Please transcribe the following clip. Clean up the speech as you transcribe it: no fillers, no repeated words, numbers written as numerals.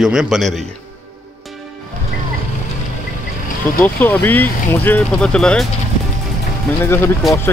में बने रहिए। तो दोस्तों अभी मुझे पता चला है, मैंने जैसे अभी क्रॉस चेक।